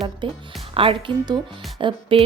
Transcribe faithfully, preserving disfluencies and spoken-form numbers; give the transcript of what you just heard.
লাগবে। আর কিন্তু পেট।